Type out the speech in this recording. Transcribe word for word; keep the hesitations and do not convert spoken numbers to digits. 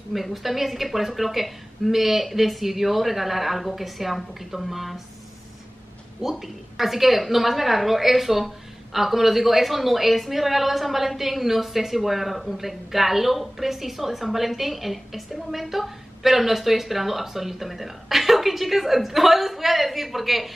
Me gusta a mí, así que por eso creo que me decidió regalar algo que sea un poquito más útil. Así que nomás me agarró eso. Uh, como les digo, eso no es mi regalo de San Valentín. No sé si voy a agarrar un regalo preciso de San Valentín en este momento, pero no estoy esperando absolutamente nada. Ok, chicas, no les voy a decir porque